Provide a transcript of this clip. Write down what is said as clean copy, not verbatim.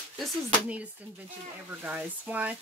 This is the neatest invention ever, guys. Why?